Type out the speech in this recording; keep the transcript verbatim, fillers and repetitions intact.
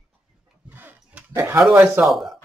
Okay, how do I solve that?